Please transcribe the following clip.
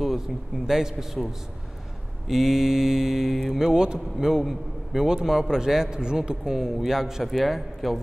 Em 10 pessoas. E o meu outro maior projeto, junto com o Iago Xavier, que é o